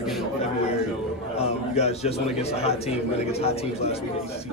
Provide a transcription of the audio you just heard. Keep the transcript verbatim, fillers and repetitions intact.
February. Um, you guys just went against a hot team, went against hot teams last week at A C C.